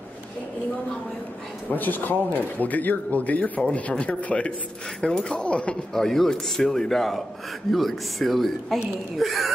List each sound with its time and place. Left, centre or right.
1.7 s speech: left
5.9 s speech: centre